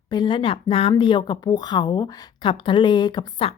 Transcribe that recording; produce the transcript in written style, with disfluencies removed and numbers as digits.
เป็นระดับน้ำเดียวกับภูเขากับทะเลกับสระ